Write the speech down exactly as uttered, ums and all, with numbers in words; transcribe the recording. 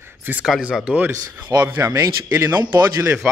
Fiscalizadores, obviamente, ele não pode levar.